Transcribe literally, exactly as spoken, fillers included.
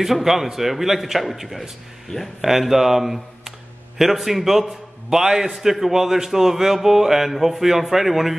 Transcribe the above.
Leave some comments. Eh? We like to chat with you guys. Yeah. And um, hit up Scene Built, buy a sticker while they're still available, and hopefully on Friday one of you.